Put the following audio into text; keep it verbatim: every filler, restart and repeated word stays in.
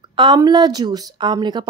आंवला जूस, आंवले का।